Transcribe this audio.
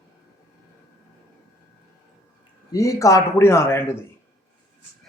ഈ കാട്ടുകൂടി അറിയേണ്ടത്.